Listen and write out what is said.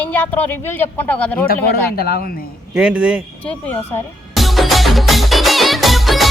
ఏం చేస్తావు? రివ్యూలు చెప్పుకుంటావు కదా రోడ్ల మీద. ఇంత పొడవు ఇంత లాగుంది. ఏంటిది? చూపి ఒకసారి.